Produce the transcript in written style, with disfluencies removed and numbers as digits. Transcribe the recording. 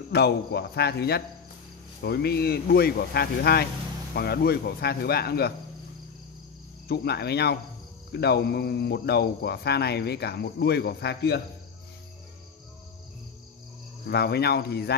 Đầu của pha thứ nhất đối với đuôi của pha thứ hai, hoặc là đuôi của pha thứ ba cũng được, chụm lại với nhau, cái đầu, một đầu của pha này với cả một đuôi của pha kia vào với nhau thì ra.